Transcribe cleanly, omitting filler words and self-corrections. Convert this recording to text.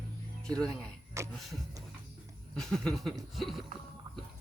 พี่รู้ได้ไง